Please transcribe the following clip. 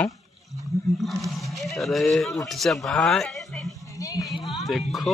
अरे उठ जा भाई, देखो।